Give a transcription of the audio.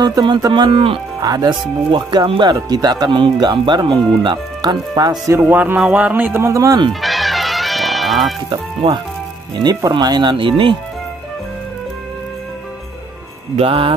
Teman-teman, ada sebuah gambar. Kita akan menggambar menggunakan pasir warna-warni, teman-teman. Wah, ini permainan ini.